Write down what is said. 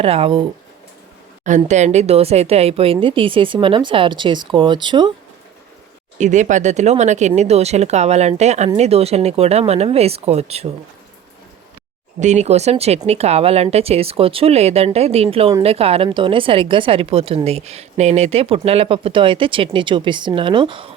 రావు. అంతే అండి, దోశ అయితే అయిపోయింది. తీసేసి మనం సర్వ్ చేసుకోవచ్చు. ఇదే పద్ధతిలో మనకి ఎన్ని దోశలు కావాలంటే అన్ని దోశల్ని కూడా మనం వేసుకోవచ్చు. దీనికోసం చట్నీ కావాలంటే చేసుకోవచ్చు, లేదంటే దీంట్లో ఉండే కారంతోనే సరిగ్గా సరిపోతుంది. నేనైతే పుట్నాల పప్పుతో అయితే చట్నీ చూపిస్తున్నాను.